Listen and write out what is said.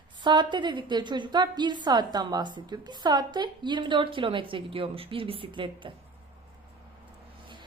Saatte dedikleri çocuklar 1 saatten bahsediyor. Bir saatte 24 kilometre gidiyormuş bir bisiklette.